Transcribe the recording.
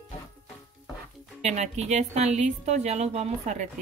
Miren, aquí ya están listos, ya los vamos a retirar.